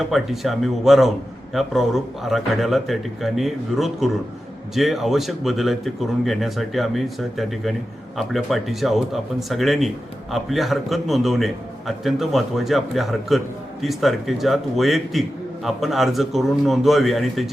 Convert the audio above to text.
पाठीशी आम्ही उभा राहून या प्रारूप आराखड्याला त्या ठिकाणी विरोध करून जे आवश्यक बदल आहेत ते करून घेण्यासाठी आम्ही त्या ठिकाणी आपल्या पाठीशी आहोत. आपण सगळ्यांनी आपली हरकत नोंदवणे अत्यंत महत्त्वाचे. आपली हरकत 30 तारखेच्या आत वैयक्तिक आपण अर्ज करून नोंदवावी आणि त्याची.